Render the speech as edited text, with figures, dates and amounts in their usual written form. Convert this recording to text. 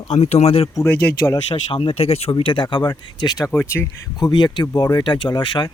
আমি তোমাদের পুরো যে জলাশয় সামনে থেকে ছবিটা দেখাবার চেষ্টা করছি। খুবই একটি বড় এটা জলাশয়।